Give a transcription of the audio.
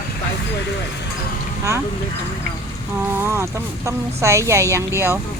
ไซส์ช่วยด้วย ฮะ รุ่นเล็กเขาไม่เอา อ๋อ ต้องไซส์ใหญ่อย่างเดียว